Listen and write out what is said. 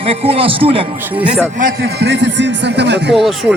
Микола Шуляк, 10 метрів 37 сантиметрів. Микола Шуляк.